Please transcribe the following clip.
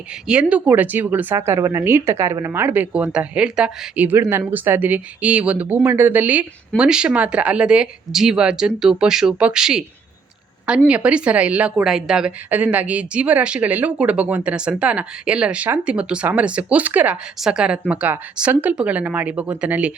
ಎಂದೂ ಕೂಡ ಜೀವಗಳು ಸಹಕಾರವನ್ನು ನೀಡ್ತಾ ಕಾರ್ಯವನ್ನು ಮಾಡಬೇಕು ಅಂತ ಹೇಳ್ತಾ ಈ ವಿಡಿಯೋ ನಾನು ಮುಗಿಸ್ತಾ ಇದ್ದೀನಿ. ಈ ಒಂದು ಭೂಮಂಡಲದಲ್ಲಿ ಮನುಷ್ಯ ಮಾತ್ರ ಅಲ್ಲದೆ ಜೀವ, ಜಂತು, ಪಶು, ಪಕ್ಷಿ, ಅನ್ಯ ಪರಿಸರ ಎಲ್ಲ ಕೂಡ ಇದ್ದಾವೆ. ಅದರಿಂದಾಗಿ ಜೀವರಾಶಿಗಳೆಲ್ಲವೂ ಕೂಡ ಭಗವಂತನ ಸಂತಾನ. ಎಲ್ಲರ ಶಾಂತಿ ಮತ್ತು ಸಾಮರಸ್ಯಕ್ಕೋಸ್ಕರ ಸಕಾರಾತ್ಮಕ ಸಂಕಲ್ಪಗಳನ್ನು ಮಾಡಿ ಭಗವಂತನಲ್ಲಿ.